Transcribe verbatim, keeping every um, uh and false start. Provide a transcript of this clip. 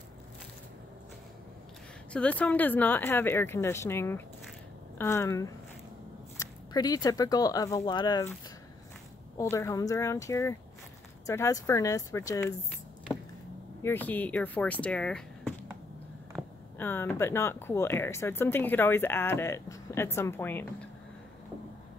So this home does not have air conditioning. Um, pretty typical of a lot of older homes around here. So it has furnace, which is your heat, your forced air, um, but not cool air. So it's something you could always add it at some point.